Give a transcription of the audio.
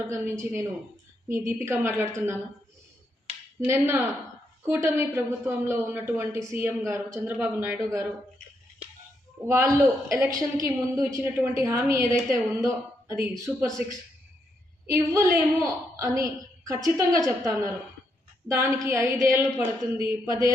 వర్గం నుంచి నేను మీ దీపిక మాట్లాడుతున్నాను. నిన్న కూటమి ప్రభుత్వంలో ఉన్నటువంటి సీఎం గారు చంద్రబాబు నాయుడు గారు వాళ్ళు ఎలక్షన్కి ముందు ఇచ్చినటువంటి హామీ ఏదైతే ఉందో అది సూపర్ 6 ఇవ్వలేము అని ఖచ్చితంగా చెప్తున్నారు. దానికి 5 ఏళ్ళు పడుతుంది, 10.